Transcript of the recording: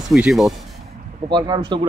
Svůj život. Po párkrát už to bude.